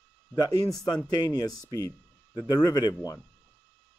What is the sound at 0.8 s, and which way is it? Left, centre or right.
Speech, left.